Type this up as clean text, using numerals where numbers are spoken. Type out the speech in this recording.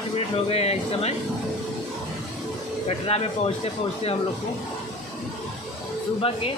Minute हो गए हैं इस समय कटरा में पहुंचते पहुंचते हम लोग को सुबह के।